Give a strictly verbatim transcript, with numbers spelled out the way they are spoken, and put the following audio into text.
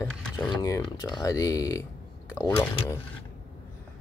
終於唔再係啲九龍嘅。